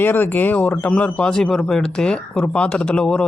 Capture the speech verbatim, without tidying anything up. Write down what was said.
செய்கிறதுக்கு ஒரு டம்ளர் பாசிப்பருப்பை எடுத்து ஒரு பாத்திரத்தில் ஊற.